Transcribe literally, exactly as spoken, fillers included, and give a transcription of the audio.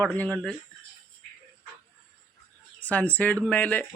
ഉടഞ്ഞും കണ്ട് സൺസൈഡും മേലെ.